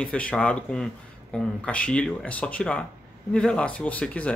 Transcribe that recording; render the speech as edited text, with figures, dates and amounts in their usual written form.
Fechado com caixilho, é só tirar e nivelar se você quiser.